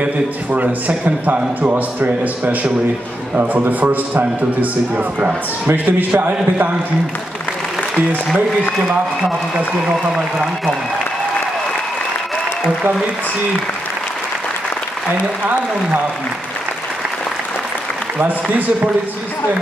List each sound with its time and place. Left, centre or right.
0.0 s a man's voice: right
15.4 s a man's voice: right